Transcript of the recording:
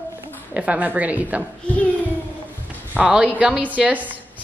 If I'm ever going to eat them. I'll eat gummies, yes.